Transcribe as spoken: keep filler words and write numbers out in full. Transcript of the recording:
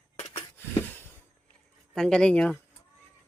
Tanggalin nyo.